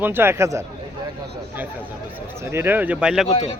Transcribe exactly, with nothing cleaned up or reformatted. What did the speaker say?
পঞ্চাশ এক হাজার এক হাজার বুঝতে পারছি। আর এটা ওই যে বাইলা কত?